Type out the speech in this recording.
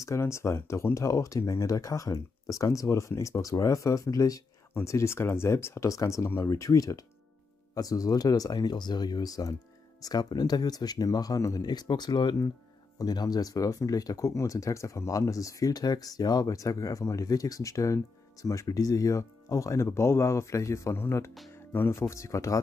Skyline 2, darunter auch die Menge der Kacheln. Das Ganze wurde von Xbox Rare veröffentlicht und Cities Skylines selbst hat das Ganze nochmal retweetet. Also sollte das eigentlich auch seriös sein. Es gab ein Interview zwischen den Machern und den Xbox-Leuten und den haben sie jetzt veröffentlicht. Da gucken wir uns den Text einfach mal an. Das ist viel Text, ja, aber ich zeige euch einfach mal die wichtigsten Stellen. Zum Beispiel diese hier. Auch eine bebaubare Fläche von 159 Quadratmetern.